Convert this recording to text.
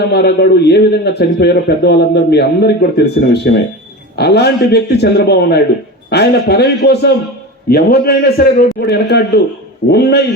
రామారావు గారు ఏ విధంగా చనిపోయారో పెద్దవాళ్ళందరూ మీ అందరికీ కూడా తెలిసిన విషయమే. అలాంటి వ్యక్తి చంద్రబాబు నాయుడు. ఆయన పదవి కోసం ఎవరినైనా సరే రోడ్డు కూడా వెనకాడ్డు. ఉన్న.